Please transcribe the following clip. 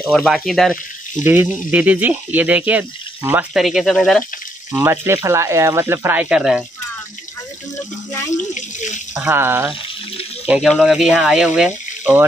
और बाकी इधर दीदी जी ये देखिए मस्त तरीके से इधर मछली फ्राई कर रहे हैं। हाँ, क्योंकि हम लोग अभी यहाँ आए हुए हैं। और।